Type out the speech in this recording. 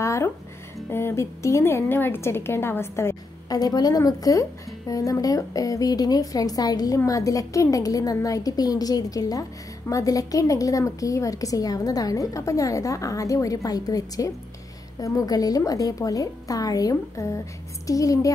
മിക്കവാറും ഭിത്തിയിൽ നിന്ന് തന്നെ വടിച്ചെടുക്കേണ്ട അവസ്ഥ വരും. അതേപോലെ നമുക്ക് നമ്മുടെ വീടിന് ഫ്രണ്ട് സൈഡിൽ മതിലൊക്കെ ഉണ്ടെങ്കിൽ, നന്നായിട്ട് പെയിൻറ്റ് ചെയ്തിട്ടുള്ള മതിലൊക്കെ ഉണ്ടെങ്കിൽ നമുക്ക് ഈ വർക്ക് ചെയ്യാവുന്നതാണ്. അപ്പോൾ ഞാനത് ആദ്യം ഒരു പൈപ്പ് വെച്ച് മുകളിലും അതേപോലെ താഴെയും സ്റ്റീലിന്റെ